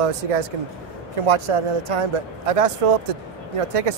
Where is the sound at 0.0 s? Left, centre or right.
Right.